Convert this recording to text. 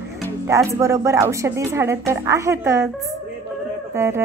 त्याचबरोबर औषधी झाडं तर आहेतच. तर.